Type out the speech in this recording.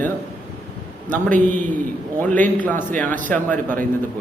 നമ്മുടെ ഈ ഓൺലൈൻ ക്ലാസ്സിലെ ആശാന്മാർ പറയുന്നത് പോലെ.